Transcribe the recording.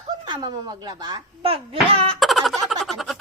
Kung mama mo maglaba? Bagla. Ah, dapat ang.